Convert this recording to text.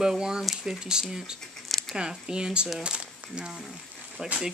Worms, 50 cents. Kind of thin, so no. Like thick.